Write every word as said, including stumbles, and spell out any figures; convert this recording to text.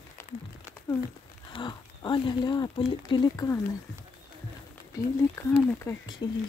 А-ля-ля, пеликаны. Пеликаны какие.